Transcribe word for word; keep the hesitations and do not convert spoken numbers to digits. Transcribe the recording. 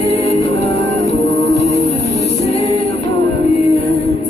Singaporean.